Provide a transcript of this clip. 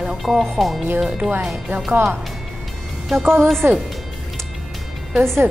แล้วก็ของเยอะด้วย แล้วก็รู้สึก